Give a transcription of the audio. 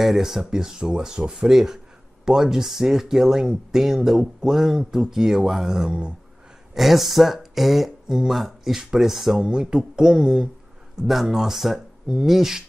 Essa pessoa sofrer, pode ser que ela entenda o quanto que eu a amo. Essa é uma expressão muito comum da nossa mistura.